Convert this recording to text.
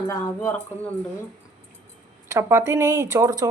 നല്ല ആവി പറക്കുന്നുണ്ട്. ചപ്പാത്തി നെയ് ചോറ്.